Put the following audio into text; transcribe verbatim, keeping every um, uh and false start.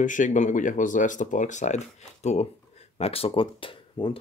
Minőségben, meg ugye hozza ezt a Parkside-tól megszokott,